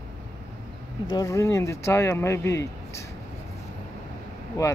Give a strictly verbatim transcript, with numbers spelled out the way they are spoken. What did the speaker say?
The ring in the tire maybe what?